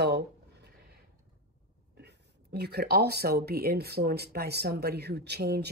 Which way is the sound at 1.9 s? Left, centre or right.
Right.